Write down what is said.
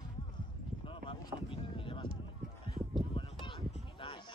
แล้วมาอุ้มลงบินอีกทีได้ปะ ได้